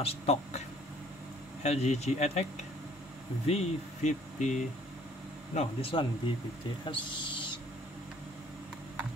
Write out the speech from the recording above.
Stock LG G8X V50, no, this one V50S.